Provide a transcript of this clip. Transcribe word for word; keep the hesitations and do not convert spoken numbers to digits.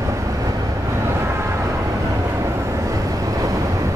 (no speech)